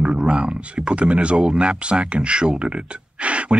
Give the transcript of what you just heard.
Rounds. He put them in his old knapsack and shouldered it. When